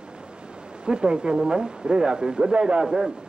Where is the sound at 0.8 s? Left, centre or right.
Right.